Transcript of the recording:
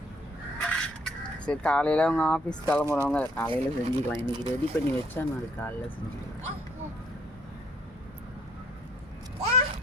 சரி, காலையில் அவங்க ஆஃபீஸ் கிளம்புறவங்க காலையில் செஞ்சுக்கலாம். இன்றைக்கி ரெடி பண்ணி வச்சா நாளைக்கு காலையில் செஞ்சுக்கலாம்.